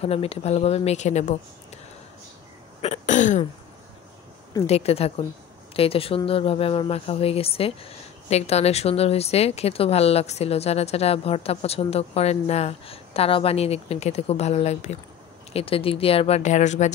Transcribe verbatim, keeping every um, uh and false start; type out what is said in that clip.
এখন আমি এটা ভালোভাবে মেখে নেব। দেখতে থাকুন। তো এই তো সুন্দরভাবে আমার মাখা হয়ে গেছে, দেখতে অনেক সুন্দর হয়েছে, খেতেও ভালো লাগছিল। যারা যারা ভর্তা পছন্দ করেন না তারাও বানিয়ে দেখবেন, খেতে খুব ভালো লাগবে। এই তো দিক দিয়ে আবার ঢেঁড়স ভাজি।